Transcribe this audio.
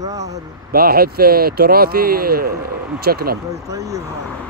باحث تراثي مشكنب. شيء طيب هذا.